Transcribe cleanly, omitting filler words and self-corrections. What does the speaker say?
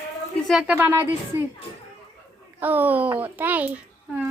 কিছু একটা বানায় দিচ্ছি। ও তাই।